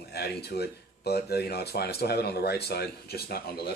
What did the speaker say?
adding to it. But you know, it's fine. I still have it on the right side, just not on the left.